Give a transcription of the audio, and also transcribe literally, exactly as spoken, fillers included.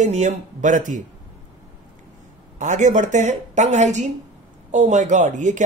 नियम बरतिए। आगे बढ़ते हैं, tongue hygiene. Oh my God, ये क्या।